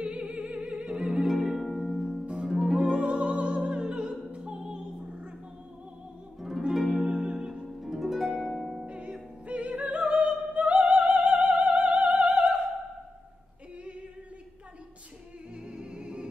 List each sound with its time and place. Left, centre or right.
0.0 s music: right
0.9 s music: centre
1.5 s harp: centre
2.3 s music: centre
3.0 s opera: right
6.7 s harp: centre
7.0 s harp: right
7.3 s music: centre
7.6 s harp: centre
8.8 s opera: right
15.6 s music: right